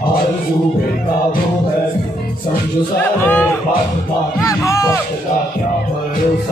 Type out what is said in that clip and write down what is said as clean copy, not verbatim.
आरज़ू बेकाबू है, समझो सारे बात बाकी, वक्त का क्या भरोसा।